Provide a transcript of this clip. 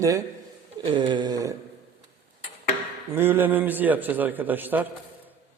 Mühürlememizi yapacağız arkadaşlar.